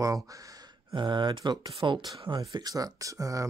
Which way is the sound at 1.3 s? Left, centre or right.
Right.